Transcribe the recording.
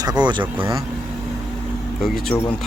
차가워졌고요. 여기 쪽은.